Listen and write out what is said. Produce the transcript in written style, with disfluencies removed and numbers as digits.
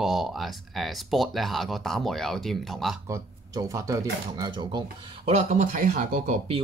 個 Sport 咧嚇，個打磨又有啲唔同啊，個做法都有啲唔同嘅做工。好啦，咁我睇下嗰個錶。